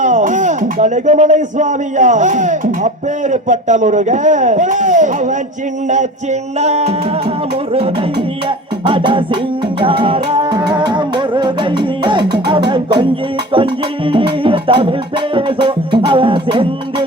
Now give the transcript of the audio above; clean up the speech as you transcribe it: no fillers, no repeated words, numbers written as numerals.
கழுகுமலை சுவாமியா, அப்பேற்பட்ட முருகன் அவன் சின்ன சின்ன முருகைய அட சிங்கார முருகைய, அவன் கொஞ்சி கொஞ்சி தமிழ் பேசும், அவன் செந்தில்.